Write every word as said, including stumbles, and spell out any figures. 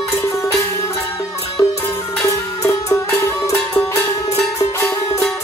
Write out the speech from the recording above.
(no speech)